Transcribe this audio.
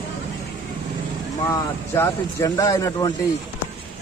మా జాతి జెండా అయినటువంటి.